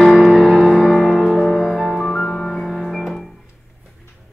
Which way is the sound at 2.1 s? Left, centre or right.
Centre.